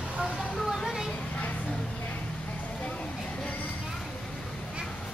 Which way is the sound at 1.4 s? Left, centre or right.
Left.